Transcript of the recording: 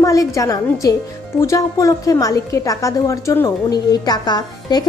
মালিক জানান যে পূজা উপলক্ষে মালিককে টাকা দেওয়ার জন্য উনি এই টাকা রেখে।